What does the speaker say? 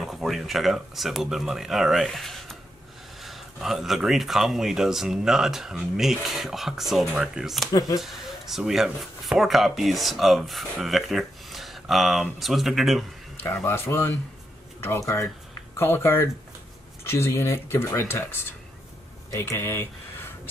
Uncle 40 and check out. Save a little bit of money. All right. The Great Kamui does not make Oxel markers. So we have 4 copies of Victor. So what's Victor do? Counterblast 1, draw a card, call a card, choose a unit, give it red text. AKA.